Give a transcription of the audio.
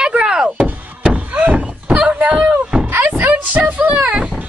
Negro! Oh no! Es un Shuffler!